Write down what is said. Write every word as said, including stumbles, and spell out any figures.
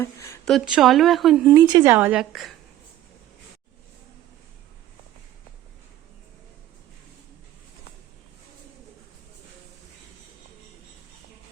তো চলো এখন নিচে যাওয়া যাক।